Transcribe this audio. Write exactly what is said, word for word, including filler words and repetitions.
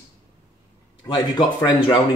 Like if you've got friends round.